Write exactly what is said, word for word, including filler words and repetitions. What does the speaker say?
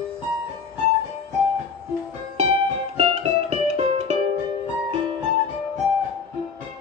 (no speech)